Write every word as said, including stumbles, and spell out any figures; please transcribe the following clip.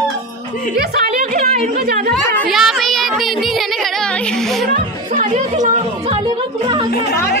ये सालियों के खिलाफ इनको ज्यादा। यहाँ पे ये तीन तीन जने खड़े हो रहे हैं। सालियों के खिलाफ, सालियों का पूरा हक है।